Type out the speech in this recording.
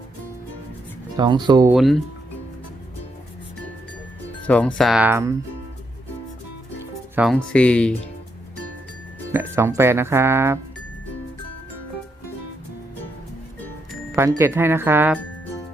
20 23 24 และ28นะครับ ฟัน7ให้นะครับ